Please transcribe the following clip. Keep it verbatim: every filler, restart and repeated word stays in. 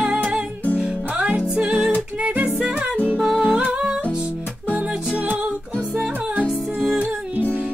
Artık ne desem boş, bana çok uzaksın.